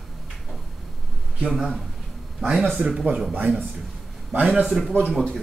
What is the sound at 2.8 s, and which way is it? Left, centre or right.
Speech, centre.